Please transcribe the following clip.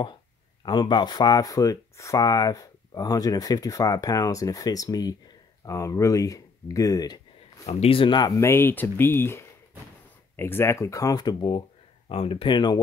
I'm about 5'5", 155 pounds, and it fits me really good. These are not made to be exactly comfortable, depending on